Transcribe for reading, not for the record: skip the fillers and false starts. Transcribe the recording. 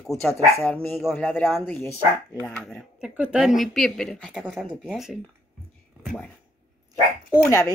Escucha a otros amigos ladrando y ella ladra. Está acostada en mi pie, pero... Ah, ¿está acostada en tu pie? Sí. Bueno. Una vez.